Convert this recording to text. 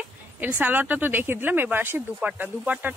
এর সালোয়ারটা তো দেখিয়ে দিলাম, এবার আসে দুপাট্টা। দুপাট্টাটা।